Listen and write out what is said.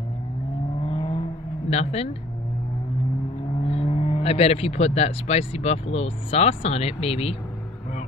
Nothing? I bet if you put that spicy buffalo sauce on it, maybe. Well,